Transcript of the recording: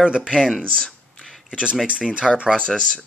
The pins. It just makes the entire process